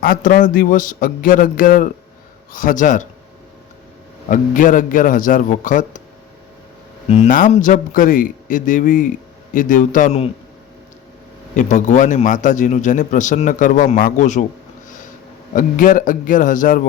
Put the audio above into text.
આ 3 દિવસ 11 11 હજાર, 11 11 હજાર વખત નામ જપ કરી એ દેવી, એ દેવતાનું, એ ભગવાન, માતાજીનું, જેને પ્રસન્ન કરવા માગો છો, 11 11 હજાર.